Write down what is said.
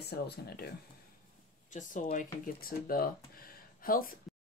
Said I was gonna do, just so I can get to the health.